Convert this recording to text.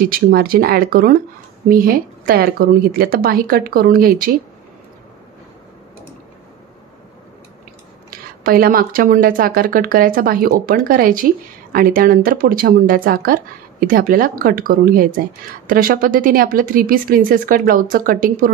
Stitching margin add करून मी हे तयार करून घेतले. आता बाही कट करून घ्यायची. पहिला मागच्या मुंड्याचा आकार कट करायचा, बाही ओपन करायची आणि त्यानंतर पुढच्या मुंड्याचा आकार इथे आपल्याला कट करून घ्यायचा आहे. तर अशा पद्धतीने आपलं 3 piece princess cut ब्लाऊजचं cutting पूर्ण.